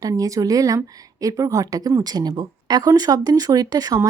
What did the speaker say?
নিয়ে চলে এলাম, এরপর ঘরটাকে মুছে নেব। এখন সব দিন শরীরটা সমান।